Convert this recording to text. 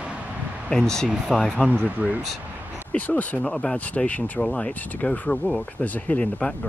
NC500 route. It's also not a bad station to alight to go for a walk. There's a hill in the background.